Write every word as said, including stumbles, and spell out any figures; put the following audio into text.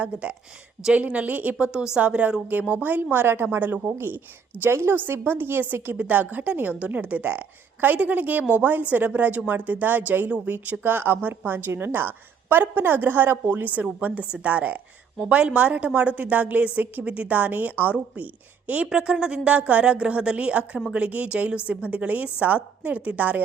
ಆಗಿದೆ. ಜೈಲಿನಲ್ಲಿ ಇಪ್ಪತ್ತು ಸಾವಿರ ರುಗೆ ಮೊಬೈಲ್ ಮಾರಾಟ ಮಾಡಲು ಹೋಗಿ ಜೈಲು ಸಿಬ್ಬಂದಿಯೇ ಸಿಕ್ಕಿಬಿದ್ದ ಘಟನೆಯೊಂದು ನಡೆದಿದೆ. ಕೈದಿಗಳಿಗೆ ಮೊಬೈಲ್ ಸರಬರಾಜು ಮಾಡುತ್ತಿದ್ದ ಜೈಲು ವೀಕ್ಷಕ ಅಮರ್ ಪಾಂಜೆನನ್ನ ಪರಪ್ಪನ ಅಗ್ರಹಾರ ಪೊಲೀಸರು ಬಂಧಿಸಿದ್ದಾರೆ. ಮೊಬೈಲ್ ಮಾರಾಟ ಮಾಡುತ್ತಿದ್ದಾಗಲೇ ಸಿಕ್ಕಿಬಿದ್ದಿದ್ದಾನೆ ಆರೋಪಿ. ಈ ಪ್ರಕರಣದಿಂದ ಕಾರಾಗೃಹದಲ್ಲಿ ಅಕ್ರಮಗಳಿಗೆ ಜೈಲು ಸಿಬ್ಬಂದಿಗಳೇ ಸಾಥ್ ನೀಡುತ್ತಿದ್ದಾರೆ.